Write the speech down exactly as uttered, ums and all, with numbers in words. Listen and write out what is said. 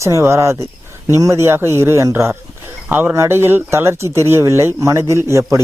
பிரச்சனை வராது. நிம்மதியாக இரு என்றார். அவர் நடையில் தளர்ச்சி தெரியவில்லை. மனதில் எப்படி.